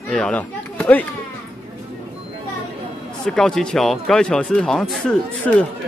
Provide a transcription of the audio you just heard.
哎，好了，哎，是高级球，高级球是好像刺。